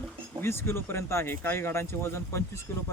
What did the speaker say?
20 किलोपर्यंत आहे, काही घडांचे वजन 25 किलो.